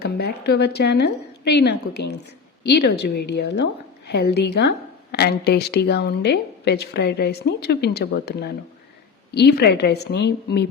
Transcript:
Welcome back to our channel Reena Cookings. ఈరోజు వీడియోలో హెల్దీగా అండ్ టేస్టీగా ఉండే వెజ్ ఫ్రైడ్ రైస్ని చూపించబోతున్నాను. ఈ ఫ్రైడ్ రైస్ని మీ